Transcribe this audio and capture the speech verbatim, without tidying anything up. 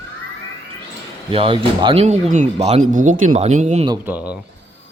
야, 이게 많이 무겁, 많이 무겁긴 많이 무겁나 보다.